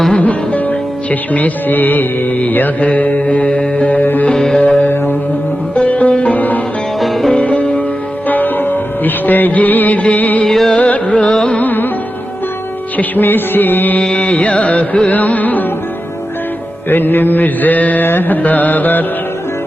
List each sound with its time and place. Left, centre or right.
0.1 s music: left
4.3 s music: centre
4.5 s music: left
7.0 s music: centre
7.3 s music: left
8.3 s music: left
10.4 s music: centre
10.8 s music: left
11.3 s carnatic music: centre
11.5 s music: left
13.0 s music: left
14.0 s music: left
16.9 s music: left